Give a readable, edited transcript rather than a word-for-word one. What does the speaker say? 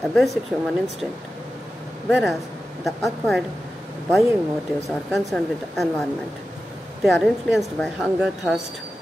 A basic human instinct. Whereas the acquired buying motives are concerned with the environment. They are influenced by hunger, thirst.